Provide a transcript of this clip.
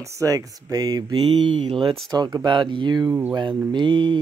Sex, baby. Let's talk about you and me.